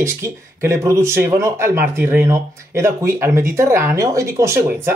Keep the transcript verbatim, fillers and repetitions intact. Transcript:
Che le producevano al Mar Tirreno e da qui al Mediterraneo e di conseguenza.